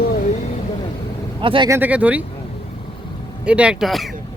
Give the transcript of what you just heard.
আচ্ছা, এখান থেকে ধরি। এটা একটা।